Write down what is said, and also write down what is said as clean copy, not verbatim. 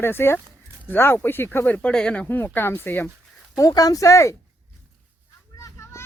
છે. જાવ પછી ખબર પડે એને શું કામ છે એમ. શું કામ છે?